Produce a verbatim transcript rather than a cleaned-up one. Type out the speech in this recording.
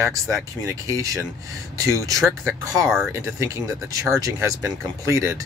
That communication to trick the car into thinking that the charging has been completed.